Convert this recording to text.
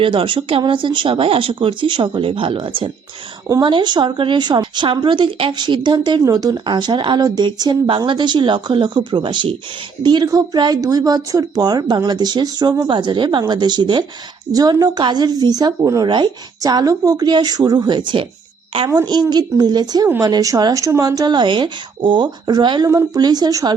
প্রিয় দর্শক, কেমন আছেন সবাই? আশা করছি সকলে ভালো আছেন। ওমানের সরকারের সাম্প্রতিক এক সিদ্ধান্তের নতুন আশার আলো দেখছেন বাংলাদেশি লক্ষ লক্ষ প্রবাসী। দীর্ঘ প্রায় 2 বছর পর বাংলাদেশের শ্রম বাজারে বাংলাদেশিদের জন্য কাজের ভিসা পুনরায় চালু প্রক্রিয়া শুরু হয়েছে। এমন ইঙ্গিত মিলেছে ওমানের স্বরাষ্ট্র মন্ত্রণালয়ের ও রয়্যাল ওমান পুলিশের।